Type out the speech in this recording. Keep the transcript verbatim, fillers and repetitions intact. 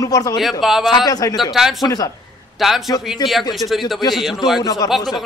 A Baba, the Times of Times of इन्डियाको story तपाईँले हेर्नु भएको छ। पक्नु।